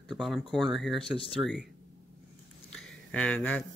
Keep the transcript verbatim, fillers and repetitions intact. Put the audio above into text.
The bottom corner here says three. And that